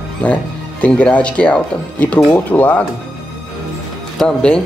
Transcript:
né? Tem grade que é alta. E para o outro lado também.